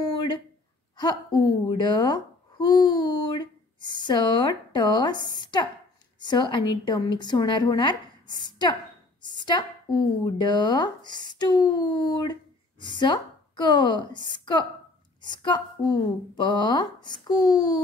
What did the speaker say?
ह उ ड हूड. स ट स्ट, स आणि ट मिक्स होणार स्ट, स्ट उ ड स्टूड. स क स्क, स्क उ प स्कूप.